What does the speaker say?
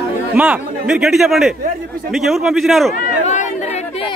మా మీరు గట్టి చెప్పండి, మీకు ఎవరు పంపించినారు?